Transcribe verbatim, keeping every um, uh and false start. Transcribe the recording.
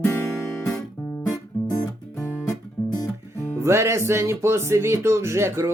Вересень по світу вже.